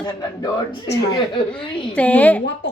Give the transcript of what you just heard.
ท่านั้นโดนสิเฮ้ย เจ๊ หนูว่าป